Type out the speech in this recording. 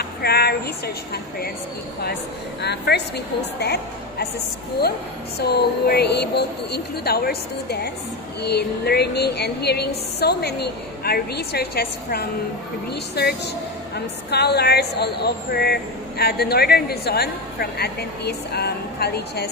Accra Research Conference because first we hosted as a school, so we were able to include our students in learning and hearing so many researches from research scholars all over the Northern Luzon from Adventist colleges.